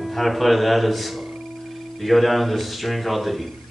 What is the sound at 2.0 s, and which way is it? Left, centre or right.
A man's voice, centre.